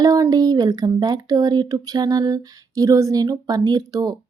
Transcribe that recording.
Hello అండి, welcome back to our YouTube channel. ఈరోజు నేను పన్నీర్తో